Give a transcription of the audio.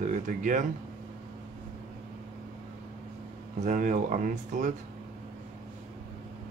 Do it again. Then we'll uninstall it.